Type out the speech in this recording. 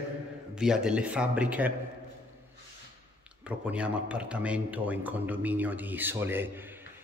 Via delle Fabbriche, proponiamo appartamento in condominio di sole